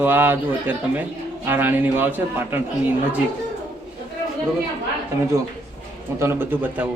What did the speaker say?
તો આ જો અત્યારે તમે આ રાણીની વાવ છે પાટણની નજીક, બરોબર? તમે જો, હું તમને બધું બતાવું.